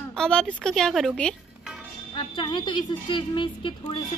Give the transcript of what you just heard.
अब आप इसका क्या करोगे? आप चाहें तो इस स्टेज में इसके थोड़े से।